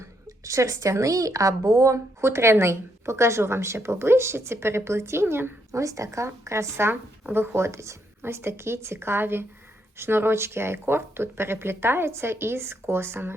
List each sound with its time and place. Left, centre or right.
0.0 s speech: right
5.7 s a woman's voice: right
8.2 s speech: right